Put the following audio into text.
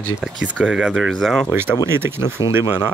Aqui escorregadorzão. Hoje tá bonito aqui no fundo, hein, mano. Ó,